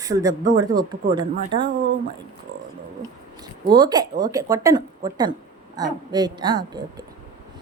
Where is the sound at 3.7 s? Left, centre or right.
Centre.